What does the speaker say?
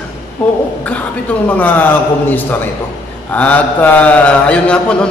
Oo, grabe itong mga komunista na ito. At ayun nga po, no,